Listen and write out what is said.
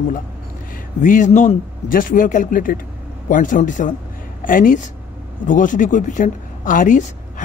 V is known, just we have calculated 0.77. N is rugosity coefficient, R is